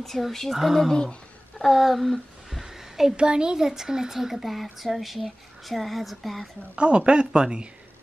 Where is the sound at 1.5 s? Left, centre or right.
Centre.